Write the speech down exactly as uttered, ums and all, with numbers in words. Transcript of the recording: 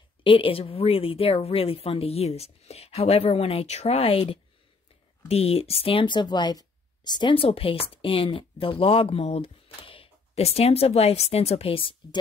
It is really, they're really fun to use. However, when I tried the Stamps of Life stencil paste in the log mold, the Stamps of Life stencil paste